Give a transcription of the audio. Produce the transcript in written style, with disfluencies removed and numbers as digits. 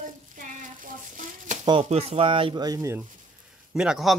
ពណ៌ស្វាយ ពណ៌ស្វាយពណ៌អីមានអាក្រហម។